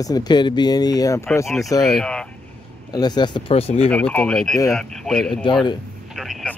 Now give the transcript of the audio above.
Doesn't appear to be any person inside, unless that's the person leaving with them right there. But I doubt it.